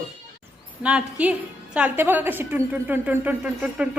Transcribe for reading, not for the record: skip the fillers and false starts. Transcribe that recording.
नाटकी चालते बघा कशी टुन टुन टुन टुन टुन टुन टुन टुन.